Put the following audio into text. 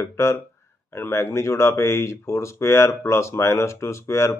Vector, and magnitude of A is 4 square plus minus 2 square.